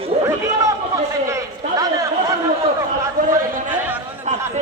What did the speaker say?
অধীনস্থ থেকে তাদের কথা মতো কাজ করে এখানে।